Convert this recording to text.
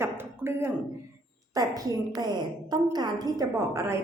กับทุกเรื่อง แต่เพียงแต่ต้องการที่จะบอกอะไร